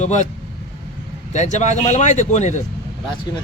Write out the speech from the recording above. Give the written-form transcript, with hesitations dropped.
सोबत त्यांच्या मागे मला माहिती आहे कोण येतं. राजकीय.